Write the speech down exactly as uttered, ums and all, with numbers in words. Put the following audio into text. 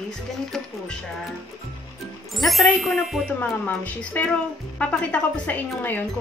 Ganito po siya. Na-try ko na po ito mga mamshies, pero papakita ko po sa inyo ngayon kung